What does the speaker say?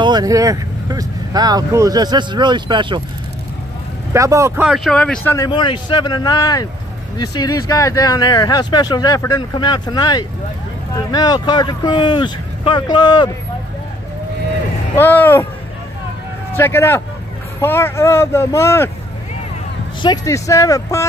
In here. How cool is this? This is really special. Balboa Car Show every Sunday morning, 7 to 9. You see these guys down there. How special is that for them to come out tonight? There's Mel, Cars and Cruise, Car Club. Whoa! Check it out. Car of the month. 67.